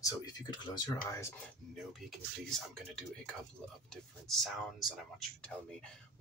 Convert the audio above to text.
So if you could close your eyes, no peeking, please. I'm going to do a couple of different sounds, and I want you to tell me.